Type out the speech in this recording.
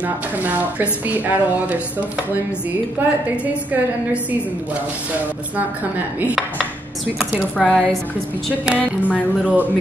Not come out crispy at all. They're still flimsy, but they taste good and they're seasoned well, so let's not come at me. Sweet potato fries, crispy chicken, and my little